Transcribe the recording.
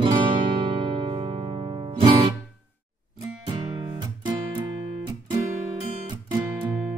(no speech)